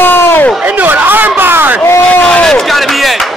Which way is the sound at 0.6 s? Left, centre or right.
Right.